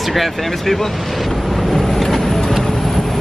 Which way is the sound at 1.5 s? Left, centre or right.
Centre.